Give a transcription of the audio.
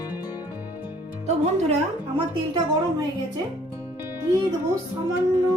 তো বন্ধুরা, আমার তেলটা গরম হয়ে গেছে, দিয়ে দেবো সামান্য।